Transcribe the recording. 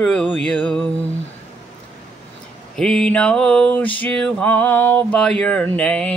Through you. He knows you all by your name.